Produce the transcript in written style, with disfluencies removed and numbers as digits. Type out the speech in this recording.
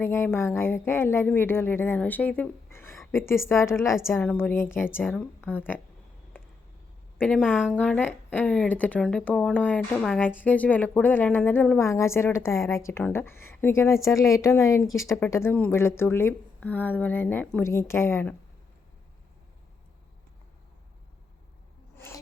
മുരിങ്ങായും മാങ്ങായും ഒക്കെ എല്ലാവരും വീടുകളിൽ ഇടുന്നതാണ്. പക്ഷേ ഇത് വ്യത്യസ്തമായിട്ടുള്ള അച്ചാറാണ്, മുരിങ്ങയ്ക്ക അച്ചാറും അതൊക്കെ. പിന്നെ മാങ്ങയുടെ എടുത്തിട്ടുണ്ട്. ഇപ്പോൾ ഓണമായിട്ട് മാങ്ങയ്ക്കൊക്കെ ഇച്ചിരി വില കൂടുതലാണ്. എന്നാലും നമ്മൾ മാങ്ങാച്ചാർ ഇവിടെ തയ്യാറാക്കിയിട്ടുണ്ട്. എനിക്കൊന്ന് അച്ചാറിൽ ഏറ്റവും നല്ല എനിക്കിഷ്ടപ്പെട്ടത് വെളുത്തുള്ളിയും അതുപോലെ തന്നെ മുരിങ്ങയ്ക്കായുമാണ്.